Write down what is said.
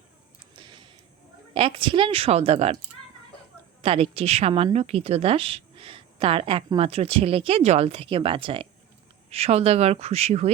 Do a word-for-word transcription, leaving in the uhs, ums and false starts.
এক ছিলেন সওদাগর। তার একটি সামান্য কৃতদাস তার একমাত্র ছেলেকে জল থেকে বাঁচায়। সওদাগর খুশি হয়ে।